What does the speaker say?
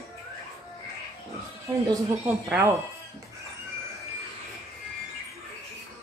Fé em Deus, eu vou comprar, ó.